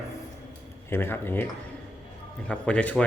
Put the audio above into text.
เห็นไหมครับอย่างนี้ นะครับก็จะช่วย